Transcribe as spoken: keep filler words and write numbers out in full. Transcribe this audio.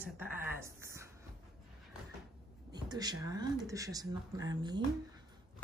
Sa taas. Dito siya. Dito siya sa nook namin.